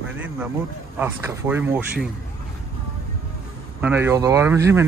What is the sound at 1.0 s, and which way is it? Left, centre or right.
Speech, centre.